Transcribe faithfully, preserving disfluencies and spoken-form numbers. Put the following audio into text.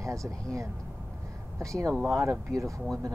Has at hand. I've seen a lot of beautiful women.